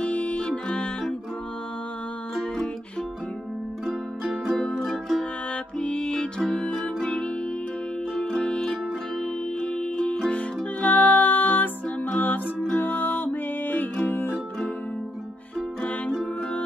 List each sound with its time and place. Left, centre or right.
0.0 s music: left
3.8 s music: centre
5.8 s music: centre
10.3 s music: left